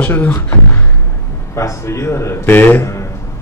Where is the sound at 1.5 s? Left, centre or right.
Left.